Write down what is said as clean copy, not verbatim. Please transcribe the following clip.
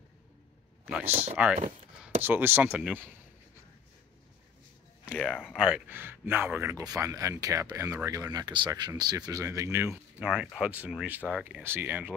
Nice. All right. So at least something new. Yeah. All right. Now we're going to go find the end cap and the regular NECA section, see if there's anything new. All right. Hudson restock. See Angela.